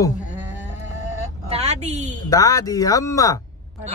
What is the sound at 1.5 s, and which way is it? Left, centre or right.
Speech, right.